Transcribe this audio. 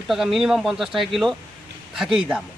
টাকা, মিনিমাম 50 টাকা কিলো থাকেই দাম।